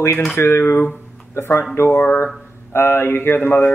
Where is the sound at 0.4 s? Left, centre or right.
Left.